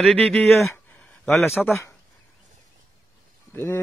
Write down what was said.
Đi gọi là sao ta?